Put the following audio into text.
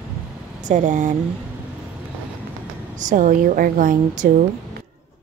Tadan. So you are going to